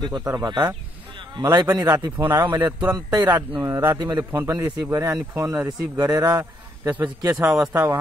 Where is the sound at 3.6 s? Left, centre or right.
Right.